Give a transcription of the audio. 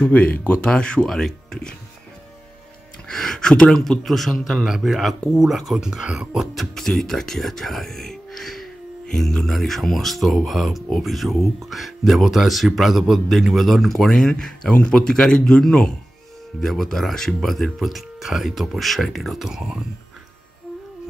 গতাসু আরেকটি। সুতরাং পুত্র সন্তান লাভের আকুল আকাঙ্ক্ষা অতৃপ্তই তাকিয়া যায়। হিন্দু নারী সমস্ত অভাব অভিযোগ দেবতা শ্রী পাদপদ্মে নিবেদন করেন এবং প্রতিকারের জন্য দেবতার আশীর্বাদের প্রতীক্ষায় তপস্যায় নিরত হন।